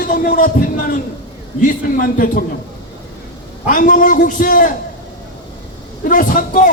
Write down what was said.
동맹으로 빛나는 이승만 대통령, 반공을 국시로 삼고.